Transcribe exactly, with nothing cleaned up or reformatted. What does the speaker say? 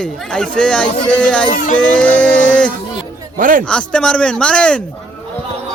আইসে আইসে আইসে, মারেন, আস্তে মারবেন, মারেন।